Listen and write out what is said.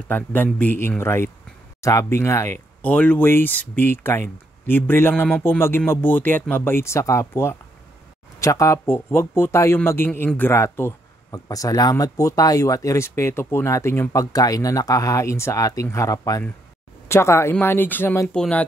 Than being right. Sabi nga eh, always be kind. Libre lang naman po maging mabuti at mabait sa kapwa. Tsaka po, wag po tayo maging ingrato. Magpasalamat po tayo at irespeto po natin yung pagkain na nakahain sa ating harapan. Tsaka, i-manage naman po natin.